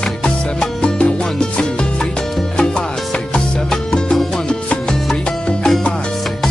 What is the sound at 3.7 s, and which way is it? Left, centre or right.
Music, centre.